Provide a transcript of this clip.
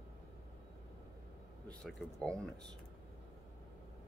Just like a bonus.